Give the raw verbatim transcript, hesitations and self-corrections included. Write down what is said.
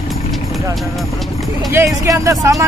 ये इसके अंदर सामान।